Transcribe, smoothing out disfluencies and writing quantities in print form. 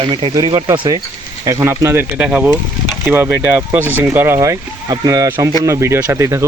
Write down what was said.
মিঠাই তৈরি করতেছে। এখন আপনাদেরকে দেখাবো কিভাবে এটা প্রসেসিং করা হয়। আপনারা সম্পূর্ণ ভিডিওর সাথেই থাকুন।